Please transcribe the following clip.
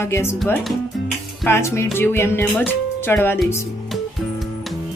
Gas ઉપર 5 minute જેવું એમને એમ જ ચડવા દઈશું.